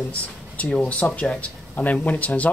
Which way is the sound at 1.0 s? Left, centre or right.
Left.